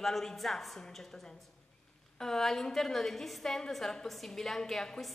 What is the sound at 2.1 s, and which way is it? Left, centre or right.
A woman's voice, centre.